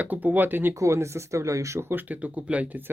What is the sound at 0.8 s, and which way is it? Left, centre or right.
Speech, right.